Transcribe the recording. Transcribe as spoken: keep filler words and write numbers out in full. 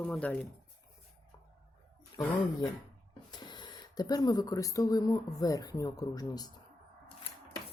Далі. Овал є. Тепер ми використовуємо верхню окружність.